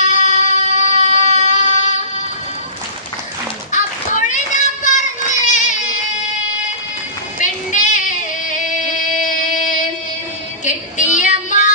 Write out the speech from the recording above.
അപ്പോൾ ഞാൻ പറഞ്ഞേ പെണ്ണേ, കെട്ടിയ.